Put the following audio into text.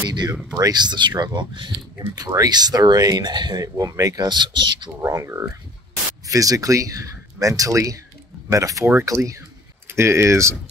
Need to embrace the struggle, embrace the rain, and it will make us stronger. Physically, mentally, metaphorically. It is